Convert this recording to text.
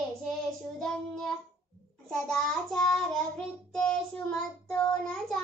देशेषु धन्य सदाचारवृत्तेषु मत्तो न।